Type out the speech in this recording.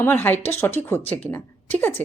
আমার হাইটটা সঠিক হচ্ছে কিনা, ঠিক আছে।